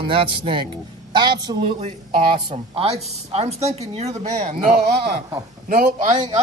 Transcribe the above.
On that snake. Absolutely awesome. I'm thinking you're the man. No, uh-uh. Nope, I